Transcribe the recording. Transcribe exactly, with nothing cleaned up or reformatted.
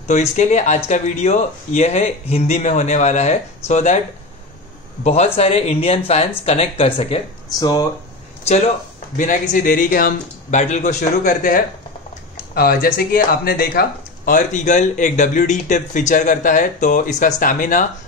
तो इसके लिए आज का वीडियो यह है हिंदी में होने वाला है, सो that बहुत सारे Indian fans connect कर सके। सो, चलो बिना किसी देरी के हम बैटल को शुरू करते हैं। जैसे कि आपने देखा, अर्थ ईगल एक W D tip feature करता है, तो इसका स्टैमिना।